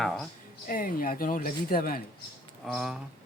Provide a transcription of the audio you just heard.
အဲ့ညာကျွန်တော် Lucky 7 လေ။ အော်။